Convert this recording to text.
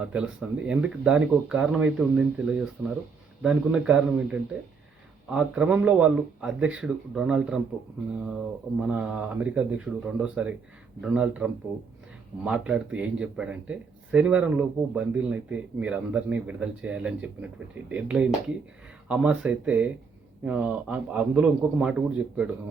తెలుస్తుంది. ఎందుకు దానికి ఒక కారణం అయితే ఉందని తెలియజేస్తున్నారు. దానికి ఉన్న కారణం ఏంటంటే, ఆ క్రమంలో వాళ్ళు అధ్యక్షుడు డొనాల్డ్ ట్రంప్, మన అమెరికా అధ్యక్షుడు రెండోసారి డొనాల్డ్ ట్రంప్ మాట్లాడుతూ ఏం చెప్పాడంటే, శనివారం లోపు బందీలను అయితే మీరందరినీ విడుదల చేయాలని చెప్పినటువంటి డెడ్ లైన్కి హమాస్ అయితే అందులో ఇంకొక మాట కూడా చెప్పాడు.